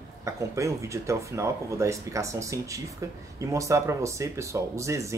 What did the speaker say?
Acompanhe o vídeo até o final que eu vou dar a explicação científica e mostrar para você, pessoal, os exemplos.